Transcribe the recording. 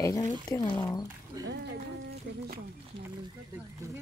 Nyob lub twg no los?